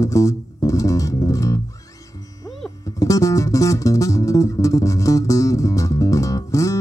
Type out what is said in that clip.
(no speech)